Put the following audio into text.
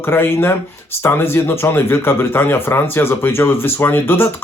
Ukrainę. Stany Zjednoczone, Wielka Brytania, Francja zapowiedziały wysłanie dodatkowych